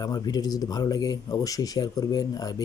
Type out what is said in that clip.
আমার ভিডিওটি যদি ভালো লাগে অবশ্যই শেয়ার করবেন আর।